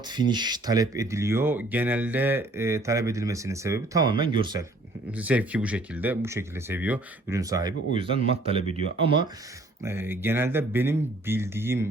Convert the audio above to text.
Finish talep ediliyor. Genelde talep edilmesinin sebebi tamamen görsel. Zevki bu şekilde, bu şekilde seviyor ürün sahibi. O yüzden mat talep ediyor. Ama genelde benim bildiğim